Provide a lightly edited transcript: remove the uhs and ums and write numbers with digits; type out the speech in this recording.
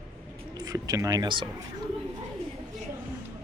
59 SO.